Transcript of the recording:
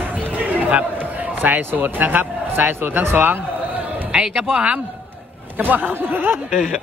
นะครับ สายสูตรนะครับ สายสูตรทั้งสอง ไอ้เจ้าพ่อหำ เจ้าพ่อหำ